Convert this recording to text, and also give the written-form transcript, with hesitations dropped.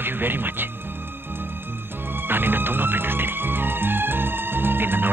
You very much. ನಾನು ನಿನ್ನ ತುಂಬಾ ಪ್ರೀತಿಸ್ತೀನಿ. ನಿನ್ನ.